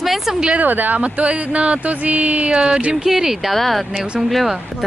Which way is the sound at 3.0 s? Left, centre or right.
Centre.